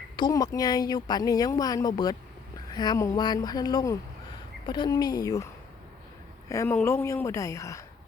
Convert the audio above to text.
ถุงบักใหญ่อยู่ ป่านนี้ยังหว่านบ่เบิด หาหม่องหว่านบ่ทันลง บ่ทันมีอยู่ หาหม่องลงยังบ่ได้ค่ะ